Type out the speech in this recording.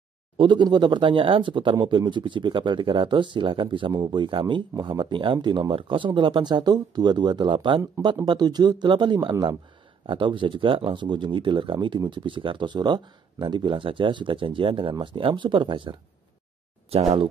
Untuk info dan pertanyaan seputar mobil Mitsubishi Pickup L300, silahkan bisa menghubungi kami, Muhammad Niam, di nomor 081 228 447 856. Atau bisa juga langsung kunjungi dealer kami di Mitsubishi Kartosuro. Nanti bilang saja sudah janjian dengan Mas Niam supervisor. Jangan lupa.